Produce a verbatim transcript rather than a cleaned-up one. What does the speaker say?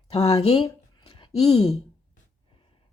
더하기 이.